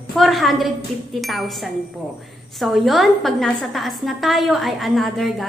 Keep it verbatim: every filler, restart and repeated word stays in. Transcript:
four hundred fifty thousand po. So, yon, pag nasa taas na tayo ay another